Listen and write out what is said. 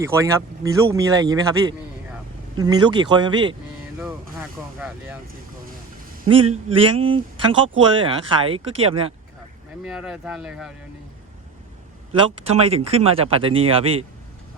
กี่คนครับ มีลูกมีอะไรอย่างงี้ไหมครับพี่ มีครับ มีลูกกี่คนครับพี่ มีลูกห้าคนครับเลี้ยงสี่คนครับ นี่เลี้ยงทั้งครอบครัวเลยเหรอขายก๋วยเตี๋ยวเนี่ย ครับ ไม่มีอะไรทานเลยครับเดี๋ยวนี้ แล้วทำไมถึงขึ้นมาจากปัตตานีครับพี่?